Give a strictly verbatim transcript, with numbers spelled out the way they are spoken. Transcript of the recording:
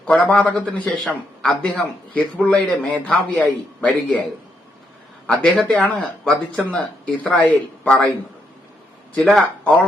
കൊലപാതകത്തിന് ശേഷം അദ്ദേഹം ഹിസ്ബുള്ളയുടെ മേധാവിയായി വരികയായിരുന്നു. അദ്ദേഹത്തെയാണ് വധിച്ചെന്ന് ഇസ്രായേൽ പറയുന്നത്. ചില.